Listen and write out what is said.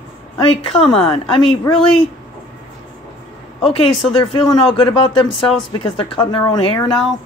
I mean, come on. I mean, really? Okay, so they're feeling all good about themselves because they're cutting their own hair now?